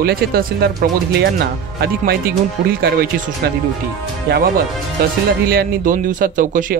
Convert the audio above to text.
येवल्याचे तहसीलदार प्रमोद हिले यांना अधिक माहिती घेऊन पुढील कारवाईची सूचना दिली होती. याबाबत तहसीलदार हिले यांनी 2 दिवसात चौकशी.